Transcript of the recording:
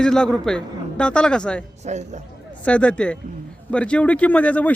लाख रुपये. दाताला कसा आहे? सैदाते आहे. बरं, जेवढी किंमत याचं.